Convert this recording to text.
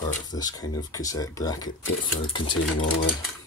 Part of this kind of cassette bracket bit for containing all the